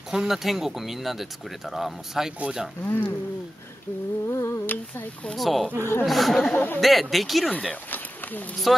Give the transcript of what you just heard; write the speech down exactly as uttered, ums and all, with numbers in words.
こんな天国みんなで作れたらもう最高じゃん。うん、うん、最高。そう。で、できるんだよ。そう。